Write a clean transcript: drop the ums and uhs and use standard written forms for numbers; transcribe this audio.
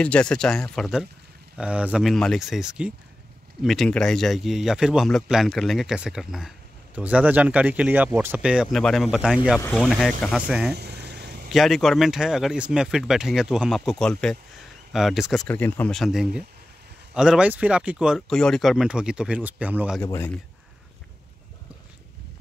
फिर जैसे चाहें फर्दर ज़मीन मालिक से इसकी मीटिंग कराई जाएगी या फिर वो हम लोग प्लान कर लेंगे कैसे करना है। तो ज़्यादा जानकारी के लिए आप व्हाट्सएप पे अपने बारे में बताएंगे, आप कौन हैं, कहाँ से हैं, क्या रिक्वायरमेंट है। अगर इसमें फिट बैठेंगे तो हम आपको कॉल पे डिस्कस करके इन्फॉर्मेशन देंगे, अदरवाइज़ फिर आपकी कोई और रिक्वायरमेंट होगी तो फिर उस पर हम लोग आगे बढ़ेंगे।